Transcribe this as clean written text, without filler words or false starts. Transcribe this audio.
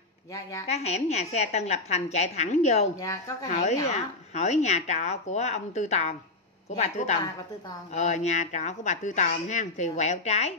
Dạ dạ. Cái hẻm nhà xe Tân Lập Thành chạy thẳng vô. Dạ, có cái hỏi hẻm nhỏ. Hỏi nhà trọ của ông Tư Toàn, của bà Tư Toàn. Bà Tư Toàn. Nhà trọ của bà Tư Toàn ha, thì quẹo trái.